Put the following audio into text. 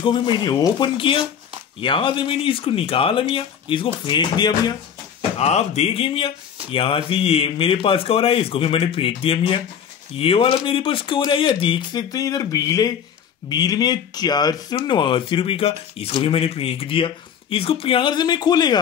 इसको भी मैंने ओपन किया, यहाँ से मैंने इसको निकाला मियाँ, इसको फेंक दिया मियाँ। आप देखिए मियाँ, यहाँ से ये मेरे पास कवर आया, इसको भी मैंने फेंक दिया मियाँ। ये वाला मेरे पास कवर आया, देख सकते हैं इधर बिल है, बिल में 489 रुपये का, इसको भी मैंने फेंक दिया। इसको प्यार से मैं खोलेगा।